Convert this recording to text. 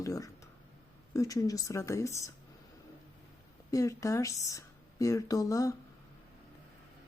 Alıyorum. Üçüncü sıradayız. Bir ters, bir dola.